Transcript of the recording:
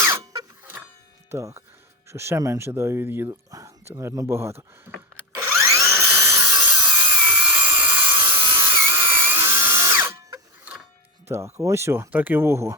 Так, що ще менше давай від'їду. Це, мабуть, багато. Так, ось о, так і вого.